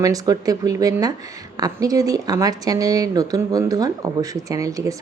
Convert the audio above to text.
Comments করতে ভুলবেন না। আপনি যদি আমার চ্যানেলের নতুন বন্ধু হন, অবশ্যই চ্যানেলটিকে।